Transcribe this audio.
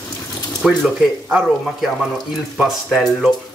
Quello che a Roma chiamano il pastello.